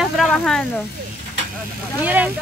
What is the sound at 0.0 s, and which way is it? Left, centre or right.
Vehicle, centre.